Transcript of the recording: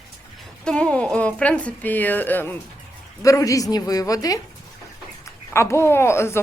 Тому, в принципі, беру різні виводи. Або з